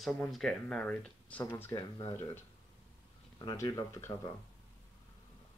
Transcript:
Someone's Getting Married, Someone's Getting Murdered. And I do love the cover.